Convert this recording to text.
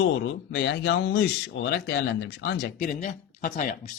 Doğru veya yanlış olarak değerlendirmiş. Ancak birinde hata yapmıştır.